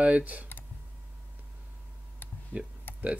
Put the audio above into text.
Yeah, that's